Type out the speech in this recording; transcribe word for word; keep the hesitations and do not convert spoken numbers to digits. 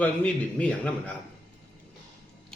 มันมีดินมีหยังนำนะครับ